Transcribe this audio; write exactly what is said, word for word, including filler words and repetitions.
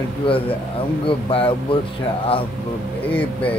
I'm gonna buy a wheelchair off of eBay.